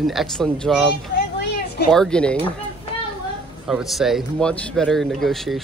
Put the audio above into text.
An excellent job bargaining, I would say. Much better negotiation.